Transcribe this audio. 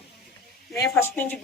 మే 1 నుంచి.